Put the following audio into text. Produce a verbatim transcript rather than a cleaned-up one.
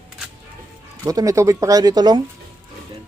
Buti may tubig pa kayo dito, Long.